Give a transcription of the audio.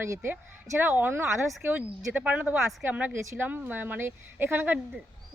যেতে। এছাড়া অন্য আদার্স কেউ যেতে পারে না, তবু আজকে আমরা গেছিলাম। মানে এখানকার।